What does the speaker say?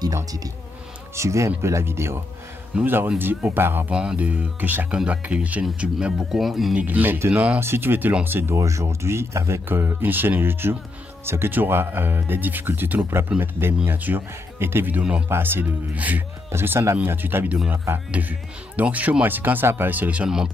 Identité. Suivez un peu la vidéo. Nous avons dit auparavant que chacun doit créer une chaîne YouTube, mais beaucoup ont négligé. Maintenant, si tu veux te lancer d'aujourd'hui avec une chaîne YouTube, c'est que tu auras des difficultés, tu ne pourras plus mettre des miniatures et tes vidéos n'ont pas assez de vues. Parce que sans la miniature, ta vidéo n'aura pas de vues. Donc chez moi ici, quand ça apparaît, sélectionne mon